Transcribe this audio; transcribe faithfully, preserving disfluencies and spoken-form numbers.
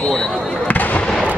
Quarter.